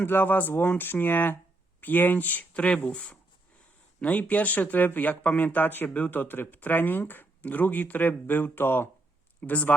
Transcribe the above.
Dla Was łącznie 5 trybów. No i pierwszy tryb, jak pamiętacie, był to tryb trening. Drugi tryb był to wyzwanie.